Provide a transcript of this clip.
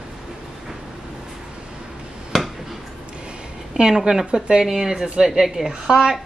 And I'm going to put that in and just let that get hot.